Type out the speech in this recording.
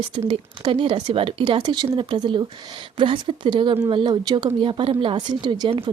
ఇస్తుంది. కన్యా రాశి వారు. ఈ రాశికి చెందిన ప్రజలు బృహస్పతి తిరోగమనం వల్ల ఉద్యోగం, వ్యాపారంలో ఆశించిన విజయాన్ని.